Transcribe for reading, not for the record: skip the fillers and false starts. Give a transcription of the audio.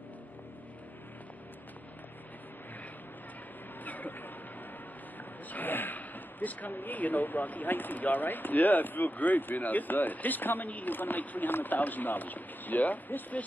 This coming year, you know, Rocky, how you feel? You all right? Yeah, I feel great being outside. This coming year, you're going to make $300,000 with this. Yeah? This business.